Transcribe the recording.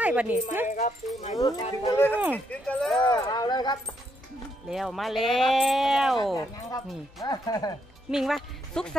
บัดนี้ ปีใหม่ครับ ปีใหม่ คิดถึงกันเลยครับ คิดถึงกันเลย เอาเลยครับ แล้วมาแล้ว นี่ มิ่งว่าสุขส